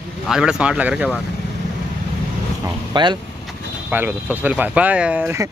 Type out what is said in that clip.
आज बड़ा स्मार्ट लग रहा है, क्या बात है। हाँ पायल, पायल को दो सबसे पहले, पायल पायल।